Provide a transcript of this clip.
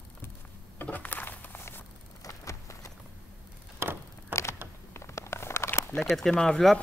La quatrième enveloppe.